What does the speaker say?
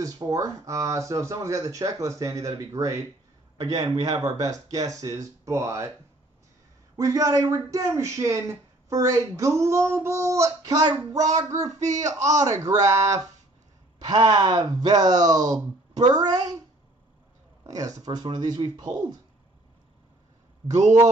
Is for. So if someone's got the checklist handy, that'd be great. Again, we have our best guesses, but we've got a redemption for a global chirography autograph, Pavel Bure. I think that's the first one of these we've pulled.